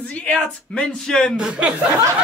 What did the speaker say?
Sie Erdmännchen!